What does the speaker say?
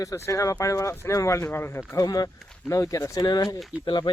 સેનામાં પાણી વાળા, સેનામાં વાળીને વાળું છે. ઘઉંમાં નવ ક્યારે સેના એ પેલા.